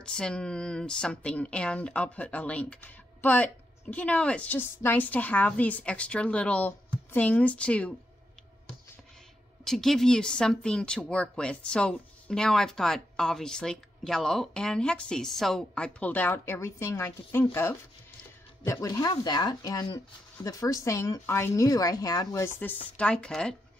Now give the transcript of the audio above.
And something, and I'll put a link. But, you know, it's just nice to have these extra little things to give you something to work with. So now I've got, obviously, yellow and Hexies. So I pulled out everything I could think of that would have that. And the first thing I knew I had was this die cut.